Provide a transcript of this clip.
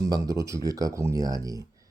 방도로 죽일까 궁리하니.